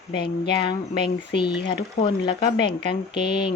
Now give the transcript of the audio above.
แบ่งยางแบ่งสีค่ะทุกคนแล้วก็แบ่งกางเกง